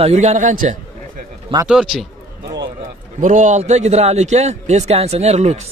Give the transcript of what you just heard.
Yurgani qancha? Motorchi? 1.6 gidravlika, без konditsioner, lyuks.